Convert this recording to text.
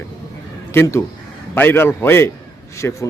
কিন্তু ভাইরাল হয়ে সে।